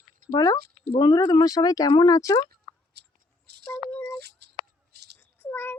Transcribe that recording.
বলো বন্ধুরা, তোমরা সবাই কেমন আছো?